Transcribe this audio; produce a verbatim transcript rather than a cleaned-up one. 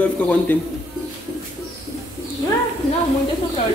Vai ficar quanto tempo? Não, não muito, é só pra.